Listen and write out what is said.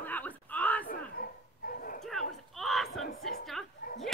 That was awesome. That was awesome, sister.